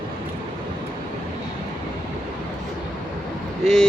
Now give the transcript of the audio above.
Et